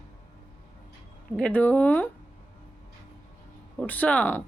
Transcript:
গেদু উঠছ?